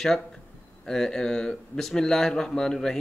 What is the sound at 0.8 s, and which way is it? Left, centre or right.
Speech, centre.